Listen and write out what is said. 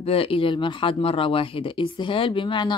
إلى المرحاض مرة واحدة. إسهال بمعنى.